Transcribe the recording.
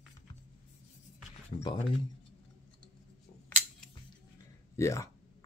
Body. Yeah.